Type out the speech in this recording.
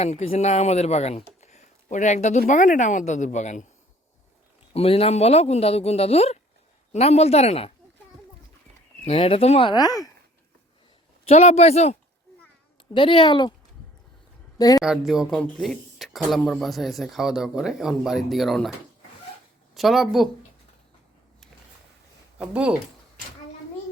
কিছু না, আমাদের বাগান। ওটা এক দাদুর বাগান, এটা আমার দাদুর বাগান। আমি বলছি, নাম বলো, কোন দাদু, কোন দাদুর নাম বলতে পারে না। হ্যাঁ, এটা তোমার। হ্যাঁ, চলো আব্বা, এসো, দেরি হয়ে গেলো। দেখে কাঠ দেওয়া কমপ্লিট। খালাম্মার বাসায় এসে খাওয়া দাওয়া করে এখন বাড়ির দিকে রওনা। চলো আব্বু, আব্বু।